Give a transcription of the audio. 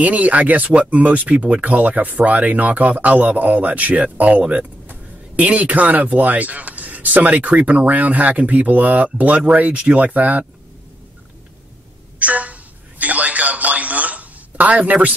Any, I guess what most people would call like a Friday knockoff. I love all that shit. All of it. Any kind of like somebody creeping around, hacking people up. Blood Rage, do you like that? Sure. Do you like Bloody Moon? I have never seen.